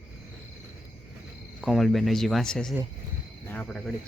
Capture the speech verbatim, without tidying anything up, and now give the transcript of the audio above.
કોમલબેન હજી વાંચે છે ને આપણે ઘડીક.